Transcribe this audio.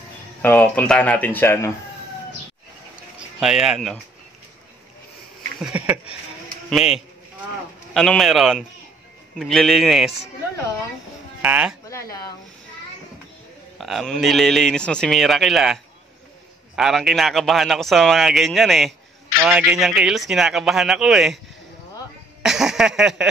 So, puntahan natin siya, no. Ayan, no. May, anong meron? Naglilinis. Wala lang. Ha? Wala lang. Nililinis mo si Miracle, ah. Parang kinakabahan ako sa mga ganyan, eh. Mga ganyan kilos, kinakabahan ako, eh. Wala.